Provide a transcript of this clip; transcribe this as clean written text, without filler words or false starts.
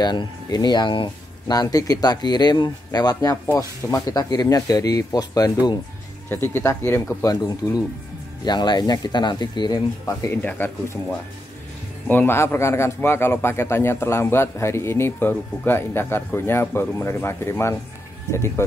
Dan ini yang nanti kita kirim lewatnya pos, cuma kita kirimnya dari pos Bandung. Jadi kita kirim ke Bandung dulu. Yang lainnya kita nanti kirim pakai Indah Kargo semua. Mohon maaf rekan-rekan semua kalau paketannya terlambat. Hari ini baru buka Indah Kargonya, baru menerima kiriman. Jadi baru.